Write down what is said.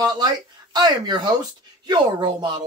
Spotlight. I am your host, your role model.